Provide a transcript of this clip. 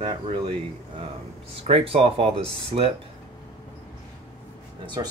That really scrapes off all the slip and it starts.